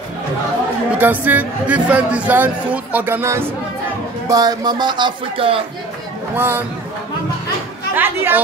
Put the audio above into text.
You can see different design food organized by Mama Africa One.